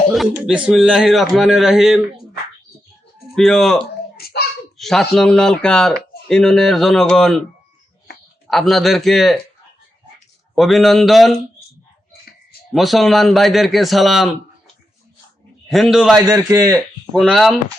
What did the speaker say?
বিসমিল্লাহির রহমানির রহিম। প্রিয় ৭ নং নলকার ইউনিয়নের জনগণ, আপনাদেরকে অভিনন্দন। মুসলমান ভাইদেরকে সালাম, হিন্দু ভাইদেরকে প্রণাম।